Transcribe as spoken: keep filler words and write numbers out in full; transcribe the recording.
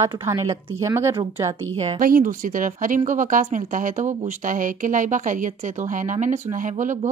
हाथ उठाने लगती है मगर रुक जाती है। वहीं दूसरी तरफ हरीम को वकास मिलता है तो वो पूछता है कि लाइबा खैरियत से तो है ना, मैंने सुना है वो लोग।